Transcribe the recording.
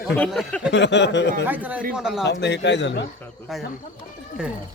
काय झालं तोंडाला? थांब ना, हे काय झालं? काय झालं?